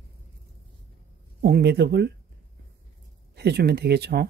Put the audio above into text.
옥매듭을 해주면 되겠죠.